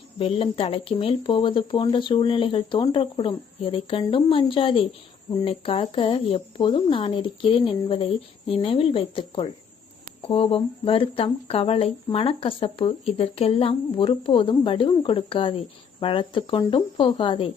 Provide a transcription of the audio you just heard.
வெள்ளம் தலைக்கு மேல் போவது போன்ற சூழ்நிலைகள் தோன்றக்கூடும். எதை கண்டும் அஞ்சாதே. உன்னை காக்க எப்போதும் நான் இருக்கிறேன் என்பதை நினைவில் வைத்துக்கொள். கோபம், வருத்தம், கவலை, மனக்கசப்பு இதற்கெல்லாம் ஒருபோதும் வடிவம் கொடுக்காதே. வளர்த்து கொண்டும் போகாதே.